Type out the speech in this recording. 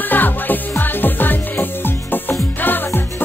(no speech)